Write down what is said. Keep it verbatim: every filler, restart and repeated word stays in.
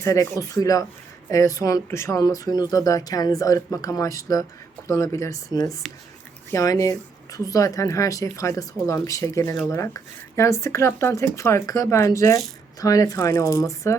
Keserek o suyla e, son duş alma suyunuzda da kendinizi arıtmak amaçlı kullanabilirsiniz. Yani tuz zaten her şey faydası olan bir şey genel olarak. Yani scrub'dan tek farkı bence tane tane olması.